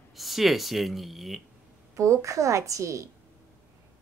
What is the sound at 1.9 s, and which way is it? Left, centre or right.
A woman's voice, right.